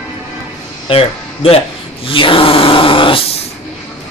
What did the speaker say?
There. There. Yes!